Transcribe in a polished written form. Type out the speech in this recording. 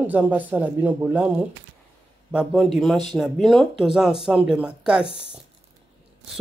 Nzambe asala bino bolamu. Ba bon dimanche na bino, toza ensemble makasi.